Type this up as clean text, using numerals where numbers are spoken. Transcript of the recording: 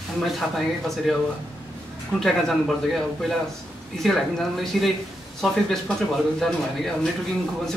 अनि मैले थाहा पाएँ कि कसरी अब कुन ट्र्याकमा जानुपर्छ क्या। अब पहिला इथिकल ह्याकिङ जानुलाई सिधै सफ्टवेयर बेस मात्रै भएर जानु भएन कि, अब नेटवर्किङको कन्सेप्ट।